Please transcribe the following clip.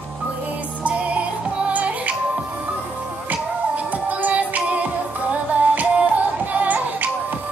Wasted heart. You took the last bit of love I've ever had.